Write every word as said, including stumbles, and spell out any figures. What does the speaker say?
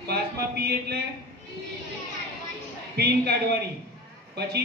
પાસમાં પી એટલે પિન કાઢવાની. પછી.